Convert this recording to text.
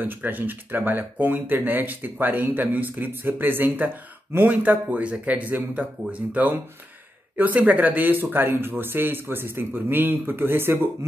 Pra gente que trabalha com internet, ter 40 mil inscritos representa muita coisa, quer dizer muita coisa. Então, eu sempre agradeço o carinho de vocês, que vocês têm por mim, porque eu recebo